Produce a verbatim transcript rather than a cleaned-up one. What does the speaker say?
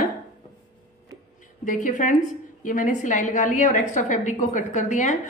देखिए फ्रेंड्स, ये मैंने सिलाई लगा ली है और एक्स्ट्रा फैब्रिक को कट कर दिया है।